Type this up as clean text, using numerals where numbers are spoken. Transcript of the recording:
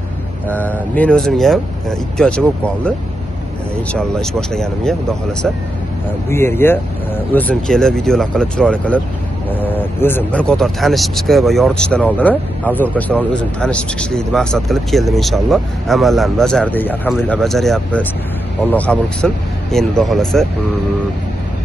Men o'zimga ham 2 oycha bo'lib qoldi. Inshaalloh ish boshlaganimga, Xudo xolasa bu yerga o'zim kelib videolar qilib, chiroyli qilib, o'zim bir qator tanishib chiqib va yoritishdan oldin, obzor qilishdan oldin o'zim tanishib chiqishlikni maqsad qilib keldim inshaalloh. Amallarni bajardik, alhamdulillah bajaryapmiz. Alloh qabul qilsin. Endi Xudo xolasa.